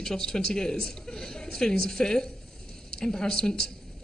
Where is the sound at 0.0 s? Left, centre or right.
Centre.